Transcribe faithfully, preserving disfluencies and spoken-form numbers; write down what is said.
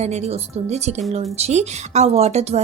అనేది వస్తుంది చికెన్లోంచి. ఆ వాటర్ ద్వారా.